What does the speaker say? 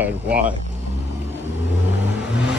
Why?